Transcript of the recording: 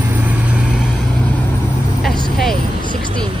SK 16.